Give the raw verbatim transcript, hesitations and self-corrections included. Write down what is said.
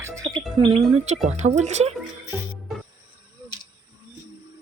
সাথে ফোনে মনে হচ্ছে কথা বলছে।